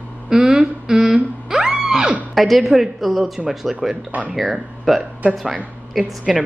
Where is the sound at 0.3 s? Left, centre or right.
Centre.